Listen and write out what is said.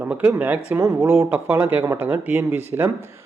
நமக்கு மேக்ஸிமம் இவ்வளோ டஃப்பாலாம் கேட்க மாட்டாங்க டிஎன்பிஎஸ்சியில்.